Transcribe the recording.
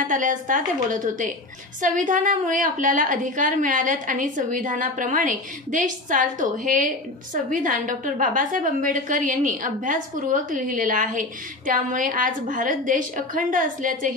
आले असता ते बोलत होते. संविधानामुळे आपल्याला अधिकार मिळालेत आणि संविधानाप्रमाणे देश चालतो. हे संविधान डॉक्टर बाबासाहेब आंबेडकर यांनी अभ्यासपूर्वक लिहिलेलं आहे. त्यामुळे आज भारत देश अखंड असल्याचे.